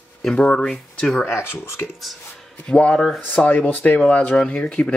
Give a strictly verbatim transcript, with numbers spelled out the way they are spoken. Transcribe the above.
embroidery to her actual skates. Water soluble stabilizer on here, keeping